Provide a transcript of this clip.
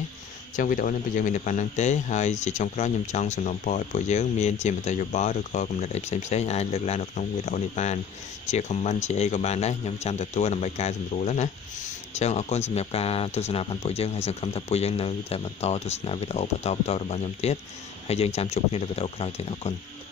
ចឹងវីដេអូនេះពួកយើងមានតែប៉ុណ្្នឹងទេហើយជាចុងក្រោយខ្ញុំចង់សំណូមពរឲ្យពួកយើងមានជាមតិយោបល់ឬក៏គំនិតអីផ្សេងៗអាចលើកឡើងនៅក្នុងវីដេអូនេះបានជា comment ជាអីក៏បានដែរខ្ញុំចាំទទួលដើម្បីកែសម្រួលណាចឹងអរគុណសម្រាប់ការទស្សនាបានពួកយើងហើយសង្ឃឹមថាពួកយើងនៅតែបន្តទស្សនាវីដេអូបន្តបន្តរបស់ខ្ញុំទៀតហើយយើងចាំជួបគ្នានៅវីដេអូក្រោយទៀតអរគុណ។